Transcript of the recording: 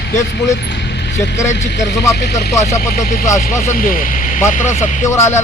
तेच मुळे शेतकऱ्यांची कर्जमाफी करतो अशा पद्धतीचं आश्वासन देऊन मात्र सत्तेवर आल्या.